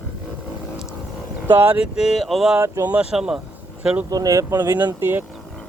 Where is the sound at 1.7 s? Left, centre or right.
Centre.